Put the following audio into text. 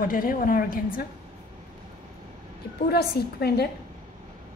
Border है on organza, ये पूरा सीक्वेंट है।